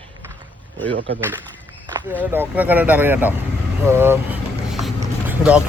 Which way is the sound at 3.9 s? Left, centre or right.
Centre.